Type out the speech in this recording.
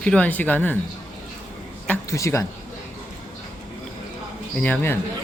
필요한 시간은 딱 2시간. 왜냐하면